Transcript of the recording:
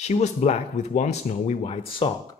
She was black with one snowy white sock.